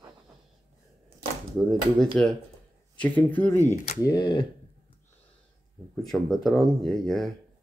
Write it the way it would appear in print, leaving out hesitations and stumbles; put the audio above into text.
I'm going to do with chicken curry, yeah. Put some butter on, yeah.